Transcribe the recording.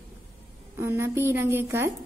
ඔන්න අපි ඊළඟ එකත්.